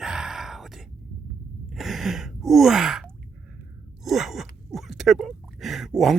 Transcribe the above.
야, 어디? 우와, 우와, 우와, 우와, 대박. 왕.